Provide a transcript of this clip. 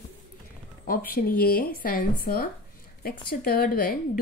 Option A is answer. Next third one.